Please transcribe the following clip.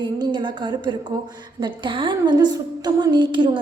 எங்கெங்கெல்லாம் கருப்பு இருக்கோ அந்த டேன் வந்து சுத்தமாக நீக்கிருங்க.